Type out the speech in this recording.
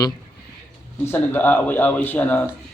Minsan nag-aaway-away siya na.